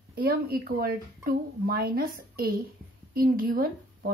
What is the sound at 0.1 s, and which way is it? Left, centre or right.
Speech, right.